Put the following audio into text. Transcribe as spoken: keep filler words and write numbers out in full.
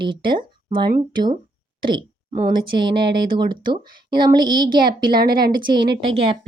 വേണ്ടിയിട്ട് one two three മൂന്ന് chain add ചെയ്ത് കൊടുത്തു. ഇനി നമ്മൾ ഈ ഗ്യാപ്പിലാണ്, രണ്ട് ചെയിൻ ഇട്ട ഗ്യാപ്പിൽ.